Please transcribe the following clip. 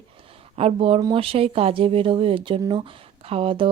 আর বরমশাই কাজে বেরোবে, এর জন্য খাওয়া দাওয়া।